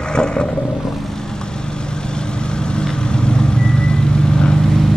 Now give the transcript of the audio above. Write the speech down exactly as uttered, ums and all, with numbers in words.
(no speech)